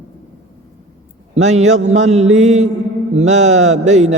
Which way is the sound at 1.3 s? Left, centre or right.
Right.